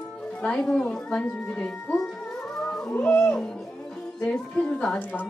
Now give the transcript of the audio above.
라이브 많이 준비되어 있고 내일 스케줄도 아주 많고.